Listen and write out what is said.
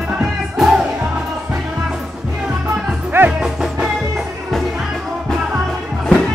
¡Ey!